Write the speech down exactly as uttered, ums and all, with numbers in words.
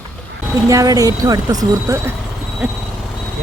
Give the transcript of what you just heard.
കുഞ്ഞാവയുടെ ഏറ്റവും അടുത്ത സുഹൃത്ത്.